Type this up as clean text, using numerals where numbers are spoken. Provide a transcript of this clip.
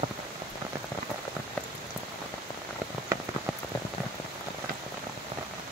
(no speech)